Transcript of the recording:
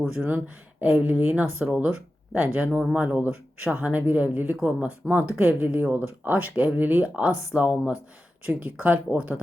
Burcu'nun evliliği nasıl olur? Bence normal olur. Şahane bir evlilik olmaz. Mantık evliliği olur. Aşk evliliği asla olmaz. Çünkü kalp ortadan